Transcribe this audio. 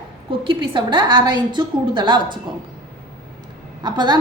கொக்கி பீஸை விட அரை இன்ச்சு கூடுதலாக வச்சுக்கோங்க. அப்போ தான்.